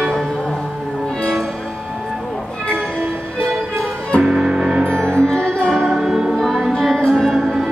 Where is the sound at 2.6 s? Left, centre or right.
Right.